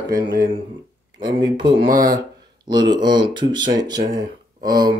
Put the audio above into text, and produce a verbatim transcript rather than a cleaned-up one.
And let me put my little um two cents in. Um.